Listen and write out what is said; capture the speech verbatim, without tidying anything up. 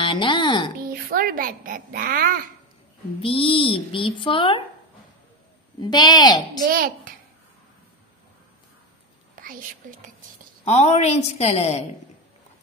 Banana. B for banana. B. B for bat. Bat. Orange color.